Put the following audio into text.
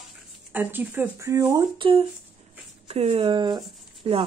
Un petit peu plus haute que là.